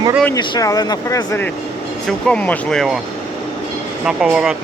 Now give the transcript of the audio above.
Геморойніше, але на фрезері цілком можливо. На поворотному.